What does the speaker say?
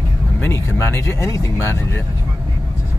A Mini can manage it, anything manage it.